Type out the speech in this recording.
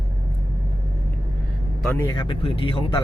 ตอนนี้ครับเป็นพื้นที่ของตลาด